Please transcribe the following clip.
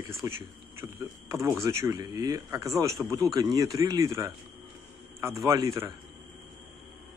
Случай, что-то подвох зачуяли. И оказалось, что бутылка не 3 литра, а 2 литра.